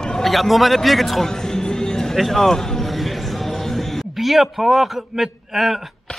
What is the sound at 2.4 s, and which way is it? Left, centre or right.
Speech, centre.